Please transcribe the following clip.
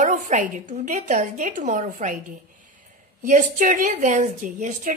Friday. Today Thursday, tomorrow Friday. Yesterday Wednesday.